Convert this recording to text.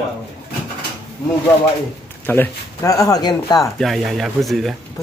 Mu ba ma e. Ta le. Na a ha gen ta. Ya, ya, ya, bu zi de.